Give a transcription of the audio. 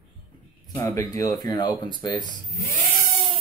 It's not a big deal if you're in an open space.